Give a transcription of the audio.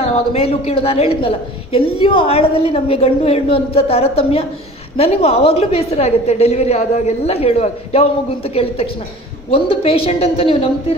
ಆವಾಗ ಮೇಲು ಕೀಳು ನಾನು ಹೇಳಿದ್ನಲ್ಲ, ಎಲ್ಲಿಯೋ ಆಳದಲ್ಲಿ ನಮಗೆ ಗಂಡು ಹೆಣ್ಣು ಅಂತ ತಾರತಮ್ಯ. ನನಗೂ ಆವಾಗಲೂ ಬೇಸರ ಆಗುತ್ತೆ ಡೆಲಿವರಿ ಆದಾಗೆಲ್ಲ ಹೇಳುವಾಗ, ಯಾವ ಮಗು ಅಂತ ಕೇಳಿದ ತಕ್ಷಣ. ಒಂದು ಪೇಷಂಟ್ ಅಂತ ನೀವು ನಂಬ್ತೀರ.